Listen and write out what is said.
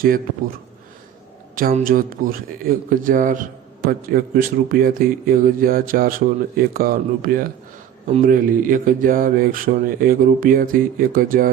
જેતપુર, જામજોધપુર 1021 રૂપિયાથી 1451 રૂપિયા. અમરેલી 1101 રૂપિયાથી 1000.